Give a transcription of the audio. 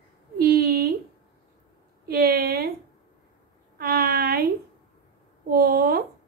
E, A, I, O.